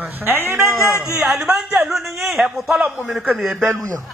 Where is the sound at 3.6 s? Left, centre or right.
Right.